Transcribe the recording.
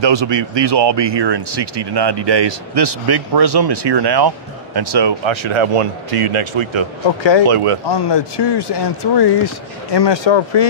These will all be here in 60 to 90 days. This big Prizm is here now, and so I should have one to you next week to play with. On the 2s and 3s, MSRP?